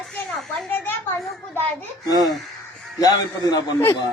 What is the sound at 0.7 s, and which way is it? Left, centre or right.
Speech, left.